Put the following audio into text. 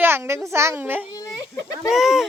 รื่องเด้อ กูซังเด้